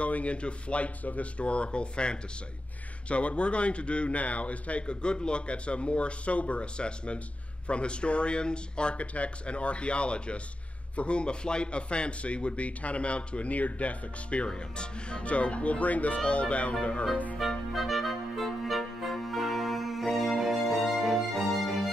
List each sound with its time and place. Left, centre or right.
0.0 s speech: left
4.8 s a man's voice: left
9.0 s a man's voice: left
13.5 s speech: left
14.5 s speech: left
16.3 s speech: left
17.4 s music: centre